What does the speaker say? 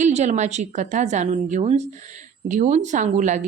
जन्माची कथा जाणून घेऊन घेऊन सांगू लागली.